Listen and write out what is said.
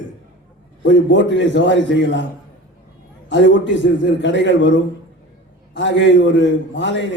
கொஞ்சம் போட்டிலே சவாரி செய்யலாம். அதை ஒட்டி சிறு சிறு கடைகள் வரும். ஆக இது ஒரு மாலை.